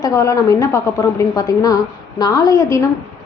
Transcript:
தகவலாக நம்ம என்ன பார்க்க போகிறோம் அப்படின்னு பார்த்தீங்கன்னா, நாளைய தினம்.